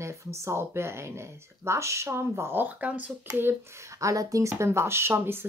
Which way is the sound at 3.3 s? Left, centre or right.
Right.